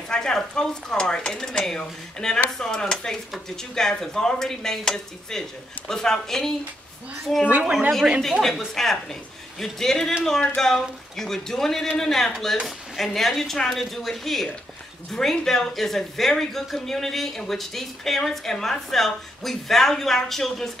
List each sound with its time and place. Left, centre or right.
0.1 s speech: centre
7.4 s a woman's voice: right
8.2 s speech: centre